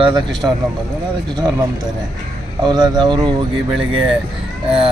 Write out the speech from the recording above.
ರಾಧಾಕೃಷ್ಣ ಅವ್ರು ನಂಬಲ್ಲ, ರಾಧಾಕೃಷ್ಣ ಅವ್ರು ನಂಬ್ತಾನೆ. ಅವರು ಹೋಗಿ ಬೆಳಿಗ್ಗೆ.